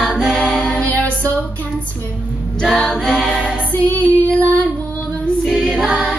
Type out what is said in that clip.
Down there, yeah, a soul can swim. Down there, sea lion woman, sea lion.